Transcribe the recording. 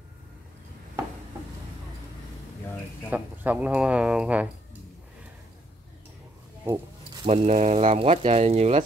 Rồi xong. Xong nó không hai. Mình làm quá trời nhiều lá.